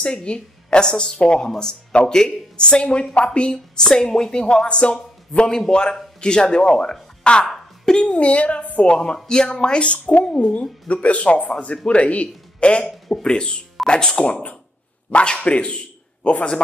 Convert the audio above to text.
Seguir essas formas, tá ok? Sem muito papinho, sem muita enrolação, vamos embora que já deu a hora. A primeira forma e a mais comum do pessoal fazer por aí é o preço. Dá desconto, baixo preço. Vou fazer